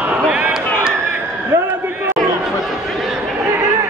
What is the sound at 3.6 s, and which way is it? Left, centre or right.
Chatter, right.